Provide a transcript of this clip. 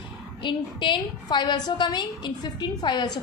In 10, 5 also coming. In 15, 5 also.